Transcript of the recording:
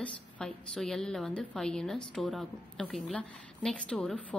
5. So எல்லில் வந்து 5ன்னு store ஆகும். ஓகேங்களா? நெக்ஸ்ட் ஒரு.